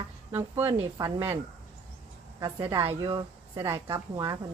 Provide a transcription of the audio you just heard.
น้องเฟิร์นนี่ฝันแม่น ก็เสียดายอยู่เสียดายกลับหัวเพิ่น